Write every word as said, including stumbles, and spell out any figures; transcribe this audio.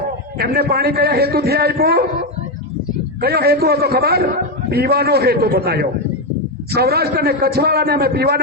એમને પાણી કયા હેતુથી આપ્યું? કયો હેતુ હતો ખબર? પીવાનો હેતુ બતાવ્યો. સૌરાષ્ટ્ર અને કચ્છવાળાને અમે પીવાના.